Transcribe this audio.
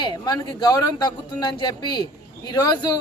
మనకి గౌరవం తగ్గుతుందని చెప్పి ఈరోజు.